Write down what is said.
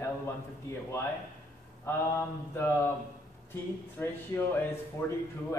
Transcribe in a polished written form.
L158Y. The teeth ratio is 42.